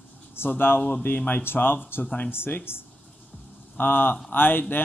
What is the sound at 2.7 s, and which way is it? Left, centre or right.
Speech, left.